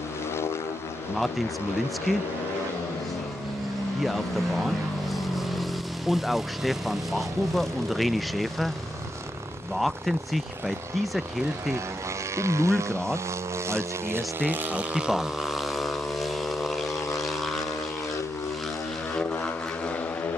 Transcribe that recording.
Martin Smolinski hier auf der Bahn und auch Stefan Bachhuber und René Schäfer wagten sich bei dieser Kälte um 0 Grad als Erste auf die Bahn.